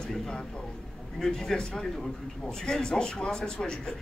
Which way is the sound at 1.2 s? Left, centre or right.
Centre.